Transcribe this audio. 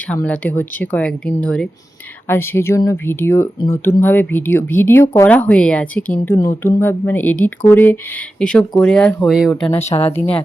সামলাতে হচ্ছে কয়েকদিন ধরে। আর সেই জন্য ভিডিও নতুনভাবে ভিডিও ভিডিও করা হয়ে আছে, কিন্তু নতুনভাবে মানে এডিট করে এসব করে আর হয়ে ওঠে না সারাদিনে।